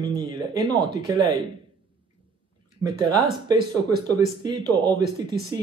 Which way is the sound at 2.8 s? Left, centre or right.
Centre.